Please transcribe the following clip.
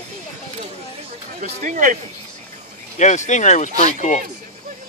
The stingray. Yeah, the stingray was pretty cool.